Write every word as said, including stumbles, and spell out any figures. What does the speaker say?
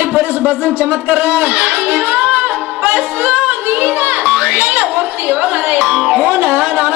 Police ಬಸ್ಸಿನ ಚಮತ್ಕಾರ. ಅಯ್ಯೋ bus ನೀನ ಎಲ್ಲೆಲ್ಲ ಹೋಗ್ತೀಯೋ ಮಾರಾಯ. ಹ್ಞೂನ ನಾನು.